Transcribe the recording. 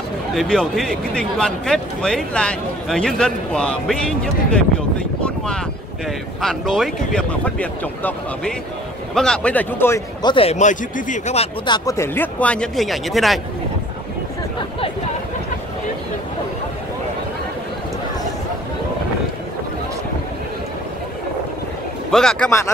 Để biểu thị cái tình đoàn kết với lại nhân dân của Mỹ, những cái người biểu tình ôn hòa để phản đối cái việc mà phân biệt chủng tộc ở Mỹ. Vâng ạ, bây giờ chúng tôi có thể mời quý vị và các bạn chúng ta có thể liếc qua những cái hình ảnh như thế này. Vâng ạ, các bạn đã